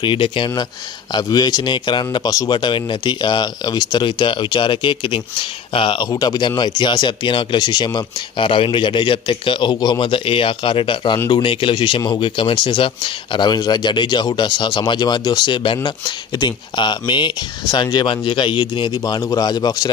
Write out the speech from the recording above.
ක්‍රීඩකයන් විවේචනය කරන්න පසුබට වෙන්නේ නැති විස්තර විචාරකයෙක්. ඉතින් ඔහුට අපි දන්නවා ඉතිහාසයක් තියෙනවා කියලා, විශේෂයෙන්ම රවීන්ද්‍ර ජඩේජාත් එක්ක ඔහු කොහොමද ඒ ආකාරයට රණ්ඩු වුණේ කියලා, විශේෂයෙන්ම ඔහුගේ කමෙන්ට්ස් නිසා රවීන්ද්‍ර ජඩේජා ඔහුට සමාජ මාධ්‍ය ඔස්සේ බැන්න. ඉතින් මේ සංජය මංජේකා ඊයේ දිනේදී භානුක රාජපක්ෂට.